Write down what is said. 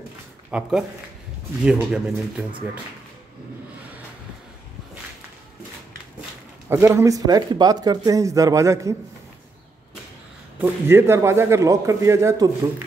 आपका ये हो गया main entrance gate. अगर हम इस फ्लैट की बात करते हैं, इस दरवाज़ा की, तो ये दरवाज़ा अगर लॉक कर दिया जाए तो